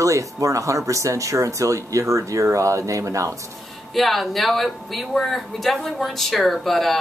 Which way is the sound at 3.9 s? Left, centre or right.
Centre.